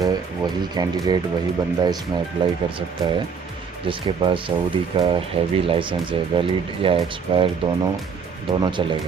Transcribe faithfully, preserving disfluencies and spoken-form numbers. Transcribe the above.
वही कैंडिडेट, वही बंदा इसमें अप्लाई कर सकता है जिसके पास सऊदी का हैवी लाइसेंस है, वैलिड या एक्सपायर दोनों दोनों चलेगा।